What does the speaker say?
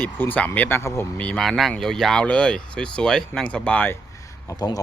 10คูณ3เมตรนะครับผมมีมานั่งยาวๆเลย สวยๆ นั่งสบาย มาพร้อมกับ